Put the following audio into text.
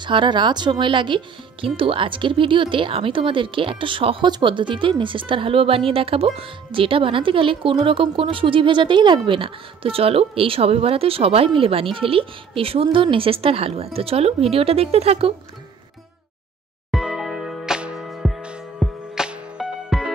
সারা রাত সময় লাগে। কিন্তু আজকের ভিডিওতে আমি তোমাদেরকে একটা সহজ পদ্ধতিতে নেশেস্তার হালুয়া বানিয়ে দেখাবো, যেটা বানাতে গেলে কোনো রকম কোনো সুজি ভেজাতেই লাগবে না। তো চলো এই শবে বরাতে সবাই মিলে বানিয়ে ফেলি এই সুন্দর নেশেস্তার হালুয়া। তো চলো ভিডিওটা দেখতে থাকো।